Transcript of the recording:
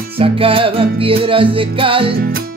Sacaban piedras de cal.